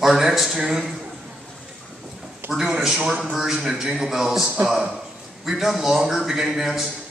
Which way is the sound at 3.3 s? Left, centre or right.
Centre.